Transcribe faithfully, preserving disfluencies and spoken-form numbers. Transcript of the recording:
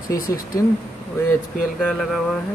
C sixteen वो H P L का लगा हुआ है।